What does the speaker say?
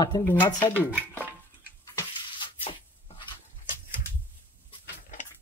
Batendo de um lado sai do outro.